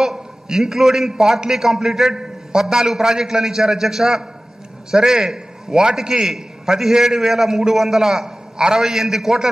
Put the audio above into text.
Including partly completed 14 ప్రాజెక్టులను ఇచ్చారు అధ్యక్ష. సరే, వాటికి 17,368 కోట్ల.